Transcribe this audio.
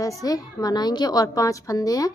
ऐसे बनाएंगे और 5 फंदे हैं।